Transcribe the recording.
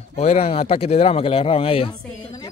O eran ataques de drama que le agarraban a ella.